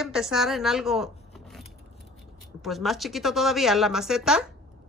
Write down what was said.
Empezar en algo pues más chiquito todavía, la maceta.